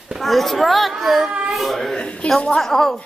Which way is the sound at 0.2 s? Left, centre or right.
Centre.